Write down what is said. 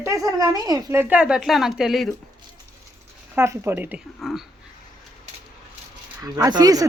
పెట్టేశాను కానీ ఫ్లెగ్ అది పెట్టలే, నాకు తెలీదు. కాఫీ పొడి ఇటు. ఆ సీసు.